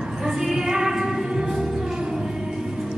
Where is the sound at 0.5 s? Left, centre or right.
Centre.